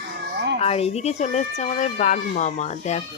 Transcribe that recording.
আর এইদিকে চলে এসছে আমাদের বাঘ মামা, দেখো।